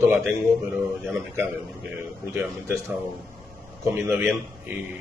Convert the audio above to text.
La tengo, pero ya no me cabe, porque últimamente he estado comiendo bien y